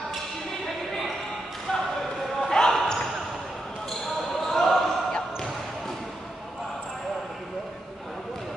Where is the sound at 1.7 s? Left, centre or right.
Centre.